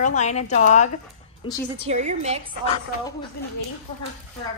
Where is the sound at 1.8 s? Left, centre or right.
Centre.